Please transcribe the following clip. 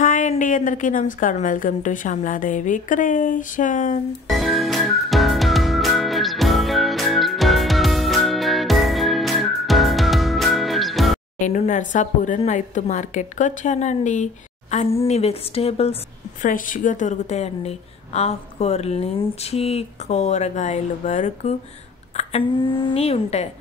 Hi అండి, అందరికీ నమస్కారం. Welcome to Shyamaladevi creation. నేను నర్సాపురం రైతు మార్కెట్కి వచ్చానండి. అన్ని వెజిటేబుల్స్ ఫ్రెష్గా దొరుకుతాయండి. ఆకుకూరల నుంచి కూరగాయల వరకు అన్నీ ఉంటాయి.